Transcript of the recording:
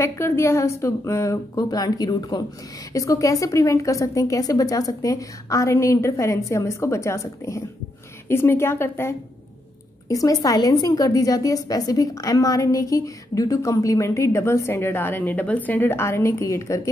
Effect कर दिया है उस को प्लांट की रूट को। इसको कैसे प्रिवेंट कर सकते हैं, कैसे बचा सकते हैं? आरएनए इंटरफेरेंस से हम इसको बचा सकते हैं। इसमें क्या करता है, इसमें साइलेंसिंग कर दी जाती है स्पेसिफिक एमआरएनए की due to complementary double standard RNA, double standard RNA create करके।